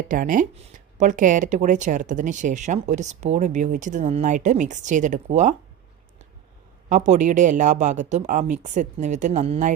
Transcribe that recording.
ആണ്. അപ്പോൾ ക്യാരറ്റ് കൂടെ ചേർത്തതിന് ശേഷം ഒരു സ്പൂൺ ഉപയോഗിച്ച് ഇത് നന്നായിട്ട് മിക്സ് ചെയ്തെടുക്കുക. ആ പൊടിയുടെ എല്ലാ ഭാഗത്തും ആ മിക്സ് എത്തുന്ന വിധത്തിൽ നന്നായിട്ട്.